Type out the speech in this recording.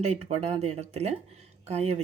Light படாத இடத்துல காய.